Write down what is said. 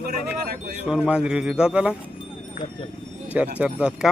सोन मांजरी होती. दाताला चार चार दात. का?